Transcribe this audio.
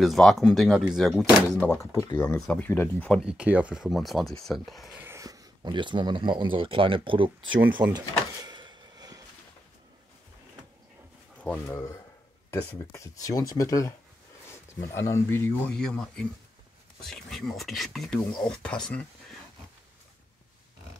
Vakuumdinger, die sehr gut sind, die sind aber kaputt gegangen. Jetzt habe ich wieder die von Ikea für 25 Cent. Und jetzt machen wir nochmal unsere kleine Produktion von Desinfektionsmittel. Das ist mein anderen Video hier mal eben. Muss ich mich immer auf die Spiegelung aufpassen.